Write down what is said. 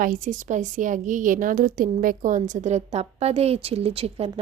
ಸ್ಪೈಸಿಯಾಗಿ ಏನಾದರೂ ತಿನ್ನಬೇಕು ಅನ್ಸಿದ್ರೆ ತಪ್ಪದೇ ಈ ಚಿಲ್ಲಿ ಚಿಕನ್ನ.